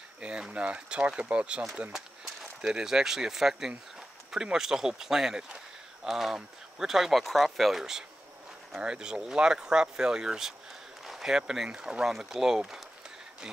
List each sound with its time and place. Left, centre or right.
0.2 s speech: centre